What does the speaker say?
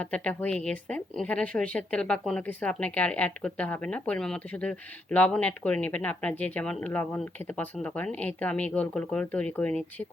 ভর্তাটা হয়ে গেছে। এখানে সরিষার তেল বা কোনো কিছু আপনাকে আর অ্যাড করতে হবে না। পরিমাণ মতো শুধু লবণ অ্যাড করে নেবেন, আপনার যে যেমন লবণ খেতে পছন্দ করেন। এই তো আমি গোল গোল করে তৈরি করে নিচ্ছি।